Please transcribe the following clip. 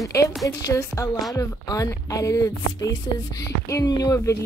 If it's just a lot of unedited spaces in your video.